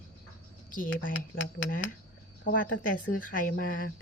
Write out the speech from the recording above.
กี่ใบลองดูนะ เพราะว่าตั้งแต่ซื้อไข่มา